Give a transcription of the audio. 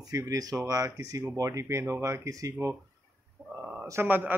Feverish होगा, किसी को बॉडी पेन होगा, किसी को some.